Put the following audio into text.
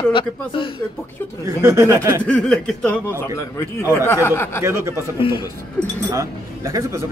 Pero lo que pasa es, ¿por qué yo te recomendé la que estábamos hablando, güey? Ahora, ¿qué es lo que pasa con todo esto? Ajá. La gente pensó que